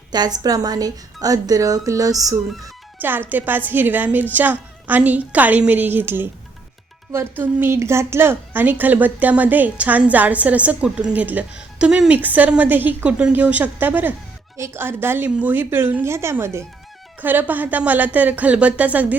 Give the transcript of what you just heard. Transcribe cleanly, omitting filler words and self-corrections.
त्याचप्रमाणे अद्रक, लसूण, 4 ते 5 हिरव्या मिरच्या आणि काळी मिरी घेतली. वरतून मीठ घातलं आणि खलबत्त्यामध्ये छान जाडसर असं कुटून घेतलं. तुम्ही मिक्सरमध्येही कुटून घेऊ शकता बरं. एक अर्धा लिंबूही पिळून घ्या त्यामध्ये. खरं पाहता मला तर खलबत्ताच अगदी.